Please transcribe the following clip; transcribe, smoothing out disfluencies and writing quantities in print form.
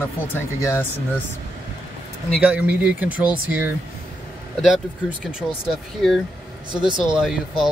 A full tank of gas in this. And you got your media controls here, adaptive cruise control stuff here. So this will allow you to follow.